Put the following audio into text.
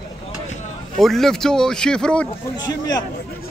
واللفت والشيفرون؟ كل شيء 100.